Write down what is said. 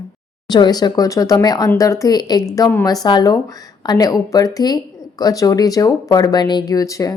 જોઈ શકો છો તમે, અંદરથી એકદમ મસાલો અને ઉપરથી કચોરી જેવું પડ બની ગયું છે.